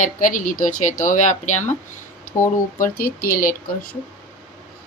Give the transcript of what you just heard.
કરી લીધો છે. તો હવે આપણે આમાં થોડું ઉપરથી તેલ એડ કરશું.